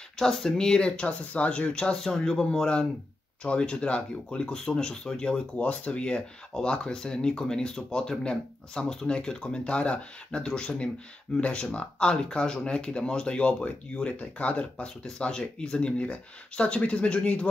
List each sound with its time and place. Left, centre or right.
0.2 s speech: centre